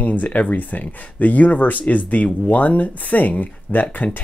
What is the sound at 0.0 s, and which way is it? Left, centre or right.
Speech, left.